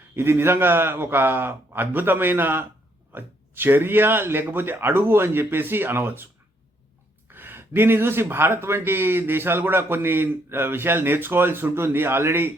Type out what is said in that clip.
ఇది నిజంగా ఒక అద్భుతమైన చర్య లేకపోతే అడుగు అని చెప్పేసి అనవచ్చు. దీన్ని చూసి భారత్ వంటి దేశాలు కూడా కొన్ని విషయాలు నేర్చుకోవాల్సి ఉంటుంది. ఆల్రెడీ.